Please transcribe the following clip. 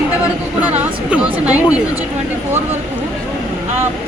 ఇంతవరకు కూడా లాస్ట్ 2019 నుంచి 24 వరకు.